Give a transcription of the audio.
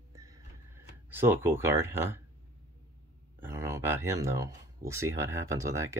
Still a cool card, huh? I don't know about him, though. We'll see what happens with that guy.